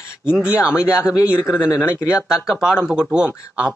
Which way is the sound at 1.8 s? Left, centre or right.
Left.